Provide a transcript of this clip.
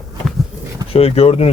Şöyle gördüğünüz